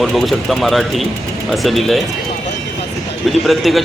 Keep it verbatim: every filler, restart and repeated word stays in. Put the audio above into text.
बघू शकता, मराठी असं लिहिलं आहे. म्हणजे प्रत्येकाची.